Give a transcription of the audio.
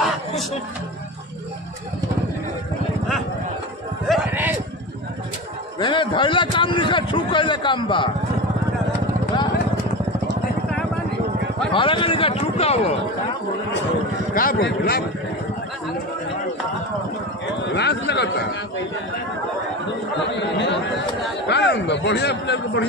नहीं धैला काम नहीं छू कैला काम बा। हरा का नहीं छू का वो का बोल लाश लगता का बढ़िया प्लेयर को बढ़िया।